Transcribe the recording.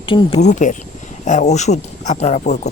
গ্রুপের ওষুধ আপনারা প্রয়োগ করতে।